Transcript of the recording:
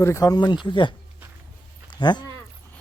ખાવાનું મન છું કે? હે?